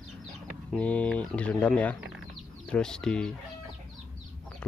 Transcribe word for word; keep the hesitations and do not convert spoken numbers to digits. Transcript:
Ini direndam ya, terus di.